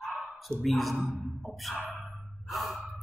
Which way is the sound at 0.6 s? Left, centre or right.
Centre.